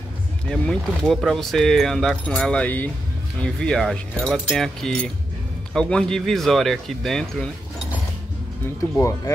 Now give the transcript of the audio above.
É muito boa para você andar com ela aí em viagem. Ela tem aqui algumas divisórias aqui dentro, né? Muito boa.